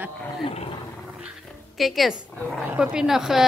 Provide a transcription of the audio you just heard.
Kijk eens. Poppy nog.